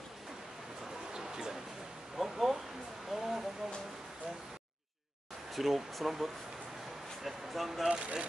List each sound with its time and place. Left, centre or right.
1.1 s a sound: centre
5.5 s speech: centre
7.9 s speech: right